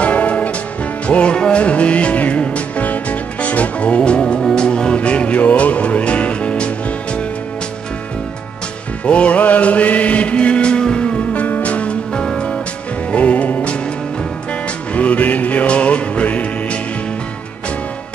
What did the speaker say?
For I laid you so cold in your grave. For I laid you cold in your grave.